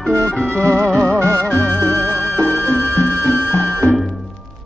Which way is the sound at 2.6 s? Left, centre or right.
Left.